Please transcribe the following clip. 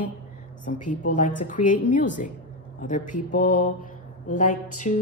Some people like to create music. Other people like to